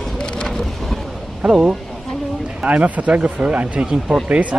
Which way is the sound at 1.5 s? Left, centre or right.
Centre.